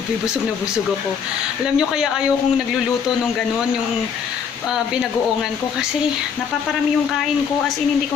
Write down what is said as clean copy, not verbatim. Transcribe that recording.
Busog na busog ako. Alam nyo, kaya ayaw kong nagluluto nung ganun, yung binagoongan ko kasi napaparami yung kain ko. As in, hindi ko